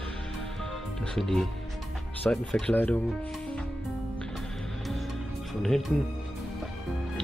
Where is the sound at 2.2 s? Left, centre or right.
Centre.